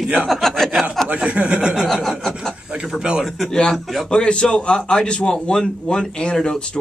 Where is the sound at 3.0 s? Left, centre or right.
Right.